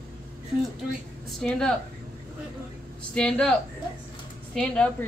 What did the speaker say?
2, 3, stand up. Stand up. Stand up or